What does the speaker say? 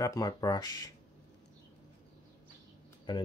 Grab my brush and